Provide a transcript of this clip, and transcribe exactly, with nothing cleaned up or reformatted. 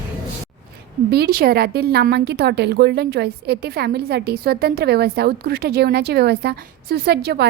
बीड शहरातील नामांकित hotel golden choice येथे फॅमिलीसाठी स्वतंत्र व्यवस्था, उत्कृष्ट जेवणाची व्यवस्था, सुसज्ज.